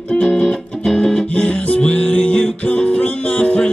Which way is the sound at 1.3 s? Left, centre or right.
Left.